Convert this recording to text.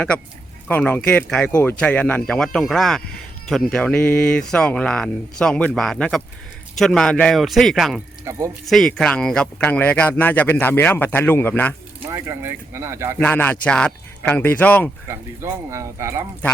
นะครับของหนองเขตขายโคชัยอนันต์จังหวัดสงขลาชนแถวนี้2,020,000 บาทนะครับ ชนมาแล้วสี่ครั้ง ครับผม สี่ครั้งกับครั้งแรกก็น่าจะเป็นถามีรัมพัทลุงกับนะ ไม้กลางเล็กนานาชาติ นานาชาติครั้งที่สอง กลางที่ร่องตาลำ